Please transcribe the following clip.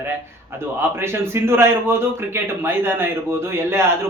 ಅದು ಆಪರೇಷನ್ ಸಿಂಧೂರ ಇರ್ಬೋದು, ಕ್ರಿಕೆಟ್ ಮೈದಾನ ಇರ್ಬೋದು, ಎಲ್ಲೇ ಆದ್ರೂ.